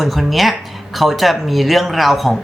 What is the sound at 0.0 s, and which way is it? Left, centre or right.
Speech, centre.